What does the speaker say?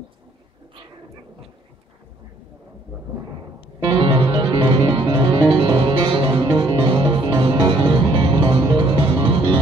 (no speech)